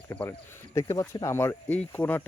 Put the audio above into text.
পারেন। দেখতে পাচ্ছেন আমার এই কোনাটা।